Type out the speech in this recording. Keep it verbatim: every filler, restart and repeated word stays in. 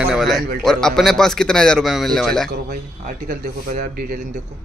रहने वाला है। और अपने पास कितने हजार रुपए में मिलने वाला है? करो भाई आर्टिकल देखो पहले आप, डिटेलिंग देखो।